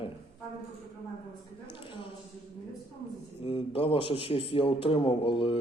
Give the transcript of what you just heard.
Пам'ятку про права і обов'язки отримали, ваша честь, в судовому засіданні? Да, ваша честь, я отримав, але.